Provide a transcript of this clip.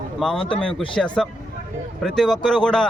మా వంతు మేము కృషి చేస్తాం. ప్రతి ఒక్కరూ కూడా.